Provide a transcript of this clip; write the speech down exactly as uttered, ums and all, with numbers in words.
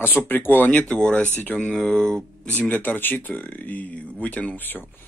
Особо прикола нет его растить, он в земле торчит и вытянул все.